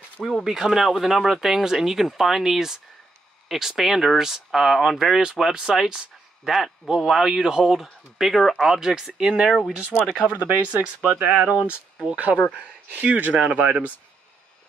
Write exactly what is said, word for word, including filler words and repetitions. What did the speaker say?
We will be coming out with a number of things, and you can find these expanders uh, on various websites that will allow you to hold bigger objects in there. We just want to cover the basics, but the add-ons will cover huge amount of items.